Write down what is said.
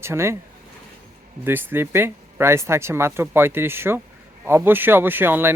পিছনে দুই স্লিপে প্রাইস থাকছে মাত্র 3500। অবশ্যই অবশ্যই অনলাইন।